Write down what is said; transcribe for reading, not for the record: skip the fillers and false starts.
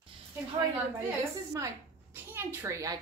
Can hang on this. This is my pantry, I